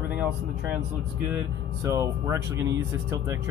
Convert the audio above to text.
Everything else in the trans looks good, so we're actually going to use this tilt deck.